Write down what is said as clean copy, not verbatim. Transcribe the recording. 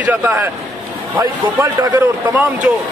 जाता है। भाई गोपाल डागर और तमाम जो।